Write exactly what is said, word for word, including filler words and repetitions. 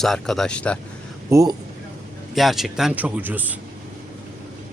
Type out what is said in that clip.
Arkadaşlar. Bu gerçekten çok ucuz.